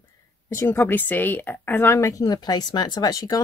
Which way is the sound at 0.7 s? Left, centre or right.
Left.